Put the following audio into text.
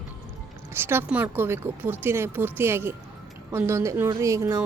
Stuff ಮಾಡ್ಕೋಬೇಕು ಪೂರ್ತಿಯಾಗಿ ಒಂದೊಂದೇ. ನೋಡಿರಿ, ಈಗ ನಾವು.